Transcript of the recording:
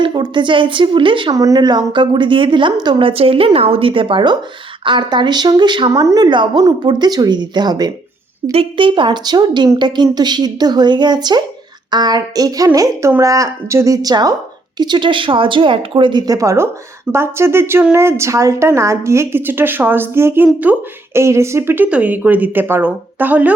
করতে চাইছি বলে সামান্য লঙ্কা গুঁড়ি দিয়ে দিলাম, তোমরা চাইলে নাও দিতে পারো। আর তার সঙ্গে সামান্য লবণ উপর দিয়ে ছড়িয়ে দিতে হবে। দেখতেই পারছো ডিমটা কিন্তু সিদ্ধ হয়ে গেছে। আর এখানে তোমরা যদি চাও কিছুটা সসও অ্যাড করে দিতে পারো। বাচ্চাদের জন্য ঝালটা না দিয়ে কিছুটা সস দিয়ে কিন্তু এই রেসিপিটি তৈরি করে দিতে পারো, তাহলেও।